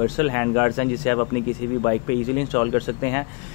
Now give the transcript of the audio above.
Universal hand guards हैं जिसे आप अपनी किसी भी बाइक पे इजीली इंस्टॉल कर सकते हैं।